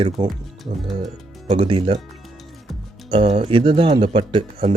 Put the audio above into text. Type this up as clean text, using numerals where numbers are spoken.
இருக்கும் அந்த பகுதியில். இதுதான் அந்த பட்டு. அந்த